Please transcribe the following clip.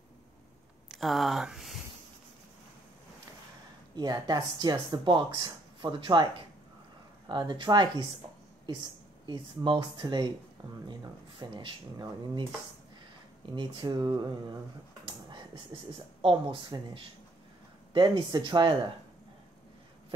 Yeah, that's just the box for the trike. The trike is mostly finished. You know, you need to, it's almost finished. Then it's the trailer.